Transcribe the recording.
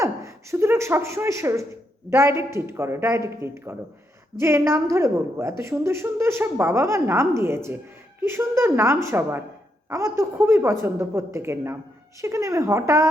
সুতরাং সবসময় direct hit করো, ডাইরেক্ট হিট করো। যে নাম ধরে বলবো, এত সুন্দর সুন্দর সব বাবা মা নাম দিয়েছে, কি সুন্দর নাম সবার, আমার তো খুবই পছন্দ প্রত্যেকের নাম। সেখানে আমি হঠাৎ।